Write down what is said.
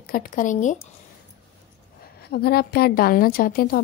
Cut करेंगे। अगर आप प्याज डालना चाहते हैं तो आप।